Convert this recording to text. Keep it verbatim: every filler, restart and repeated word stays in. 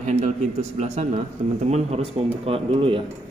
Handle pintu sebelah sana, teman-teman harus membuka dulu ya.